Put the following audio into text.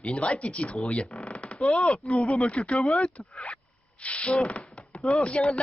Une vraie petite citrouille. Oh, mais on voit ma cacahuète. Oh, oh. Viens.